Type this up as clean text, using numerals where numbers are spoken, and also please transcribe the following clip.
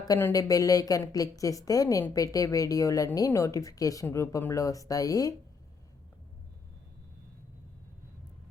పక్క నుండి bell icon click చేస్తే నేను పెట్టే వీడియోలన్నీ నోటిఫికేషన్ రూపంలో వస్తాయి.